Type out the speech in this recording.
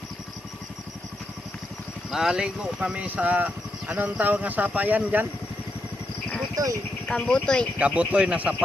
Maligo kami sa anong tawag nga sapa yan dyan? Butoy. Kambutoy. Kabutoy na sapa.